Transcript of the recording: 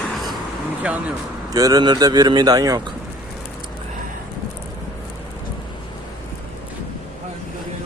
İmkanı yok. Görünürde bir midan yok.